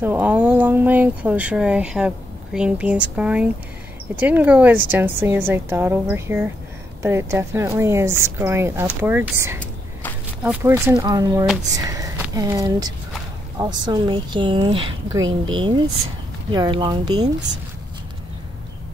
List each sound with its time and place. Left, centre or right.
0.0 s a woman's voice: centre